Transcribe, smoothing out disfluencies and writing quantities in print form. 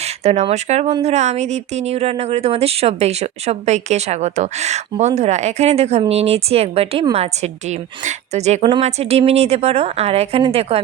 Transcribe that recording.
তো নমস্কার বন্ধুরা, আমি দীপ্তি, নিউ রান্নাঘরে তোমাদের সবাইকে স্বাগত। বন্ধুরা, এখানে দেখো আমি নিয়ে নিয়েছি এক বাটি মাছের ডিম। তো যে কোনো মাছের ডিমই নিতে পারো। আর এখানে দেখো।